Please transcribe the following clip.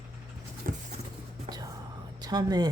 자, 처음에.